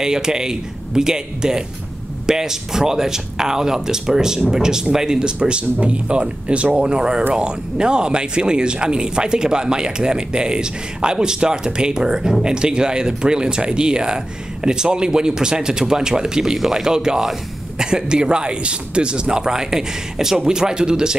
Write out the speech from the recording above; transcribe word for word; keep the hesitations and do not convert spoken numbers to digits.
Okay, we get the best product out of this person, but just letting this person be on his own or her own. No, my feeling is, I mean, if I think about my academic days, I would start a paper and think that I had a brilliant idea, and it's only when you present it to a bunch of other people, you go like, oh God, the rice, this is not right. And so we try to do the same.